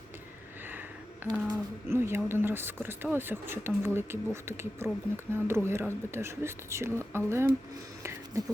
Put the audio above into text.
Ну, я один раз скористалася, хоча там великий був такий пробник, на другий раз би теж вистачило, але не.